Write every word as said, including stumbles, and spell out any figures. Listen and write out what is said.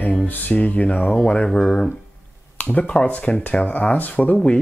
And see, you know, whatever the cards can tell us for the week.